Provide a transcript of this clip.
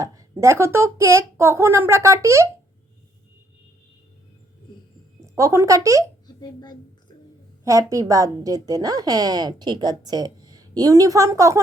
দেখো তো, কেক কখন আমরা কাটি? কখন কাটি? হ্যাপি বার্থডেতে না? হ্যাঁ, ঠিক আছে। ইউনিফর্ম কখন?